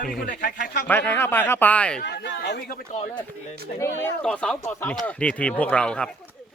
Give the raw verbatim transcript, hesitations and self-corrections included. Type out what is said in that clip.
ไปใครเข้าไปเข้าไป เอาวิ่งเข้าไปต่อเลย ต่อเสาต่อเสา นี่นี่ทีมพวกเราครับ